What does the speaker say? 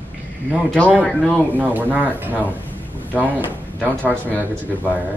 No, don't, no, no, we're not, no. Don't talk to me like it's a goodbye, all right?